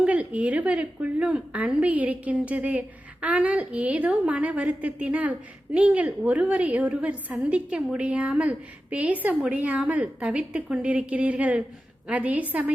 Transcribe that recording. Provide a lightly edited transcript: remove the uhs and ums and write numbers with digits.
உங்கள் இருவருக்குள்ளும் அன்பு இருக்கின்றது. ஆனால் ஏதோ மன வருத்தத்தினால் நீங்கள் ஒருவரை ஒருவர் சந்திக்க முடியாமல், பேச முடியாமல் தவித்துக் கொண்டிருக்கிறீர்கள். அதே சமயம்.